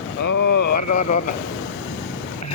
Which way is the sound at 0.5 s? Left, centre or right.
Left.